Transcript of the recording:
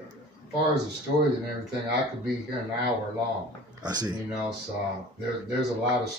As far as the stories and everything, I could be here an hour long. I see. You know, so there's a lot of